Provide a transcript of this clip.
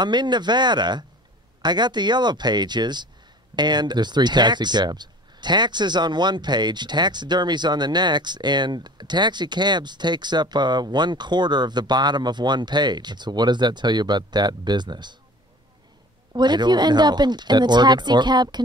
I'm in Nevada. I got the yellow pages, and there's three taxi cabs. Taxes on one page, taxidermies on the next, and taxi cabs takes up 1/4 of the bottom of one page. And so what does that tell you about that business? What if you end up in the taxi cab